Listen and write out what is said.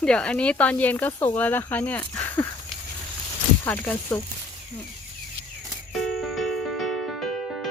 เดี๋ยวอันนี้ตอนเย็นก็สุกแล้วนะคะเนี่ย ผัดกันสุก